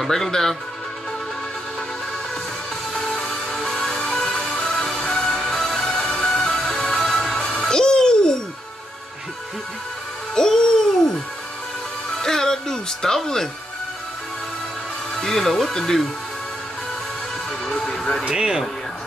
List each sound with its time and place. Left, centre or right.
0.0 s speech: centre
2.9 s music: centre
4.3 s music: left
10.3 s music: centre
12.2 s speech: centre
15.1 s speech: centre
17.6 s speech: centre
18.3 s speech: centre